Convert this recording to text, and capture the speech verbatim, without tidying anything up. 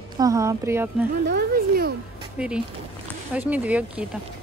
Ага, приятные. Ну, давай возьмем. Бери. Возьми две какие-то.